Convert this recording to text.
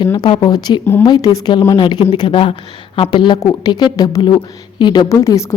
చిన్న పాప వచ్చి ముంబై తీసుకెళ్ళమని అడిగింది కదా, ఆ పిల్లకు టికెట్ డబ్బులు, ఈ డబ్బులు తీసుకుని.